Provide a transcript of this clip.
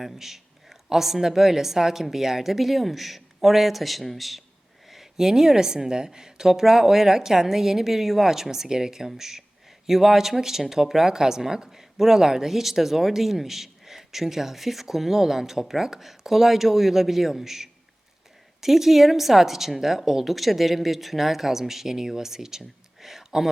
Vermiş. Aslında böyle sakin bir yerde biliyormuş. Oraya taşınmış. Yeni yöresinde toprağı oyarak kendine yeni bir yuva açması gerekiyormuş. Yuva açmak için toprağı kazmak buralarda hiç de zor değilmiş. Çünkü hafif kumlu olan toprak kolayca oyulabiliyormuş. Tilki yarım saat içinde oldukça derin bir tünel kazmış yeni yuvası için. Ama